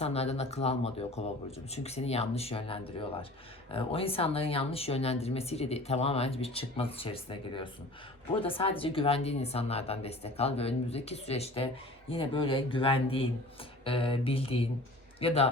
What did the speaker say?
İnsanlardan akıl alma diyor Kova burcum. Çünkü seni yanlış yönlendiriyorlar. O insanların yanlış yönlendirmesiyle de tamamen bir çıkmaz içerisine giriyorsun. Burada sadece güvendiğin insanlardan destek al ve önümüzdeki süreçte yine böyle güvendiğin, bildiğin ya da